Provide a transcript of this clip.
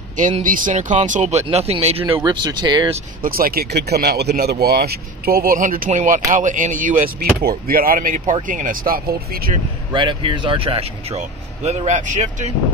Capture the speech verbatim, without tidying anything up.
in the center console, but nothing major, no rips or tears. Looks like it could come out with another wash. twelve volt, hundred twenty watt outlet and a U S B port. We got automated parking and a stop hold feature. Right up here is our traction control. Leather wrap shifter.